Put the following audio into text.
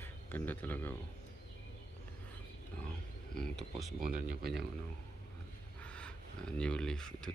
Ganda talaga oh. No? Tapos na yung kanyang ano, new leaf. Ito.